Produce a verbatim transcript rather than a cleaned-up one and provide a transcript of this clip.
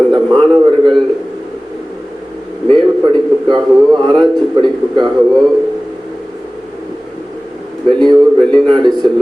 அந்த மாணவர்கள் மேல் படிப்புக்காகவோ ஆராய்ச்சி படிப்புக்காகவோ வெளியூர் வெளிநாடு செல்லும்.